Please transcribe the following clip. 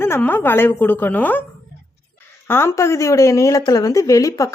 நம்ம வளைவு கொடுக்கணும். ஆம் பகுதியுடைய நீளத்தில் வந்து வெளிப்பக்கம்.